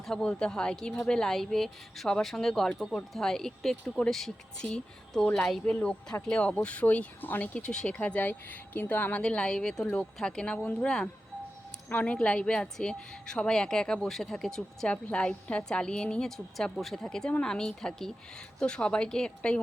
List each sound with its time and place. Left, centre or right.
0.0 s a woman's voice: centre
7.9 s speech: left
9.2 s a woman's voice: centre